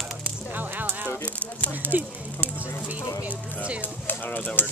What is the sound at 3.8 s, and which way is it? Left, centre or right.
Speech, left.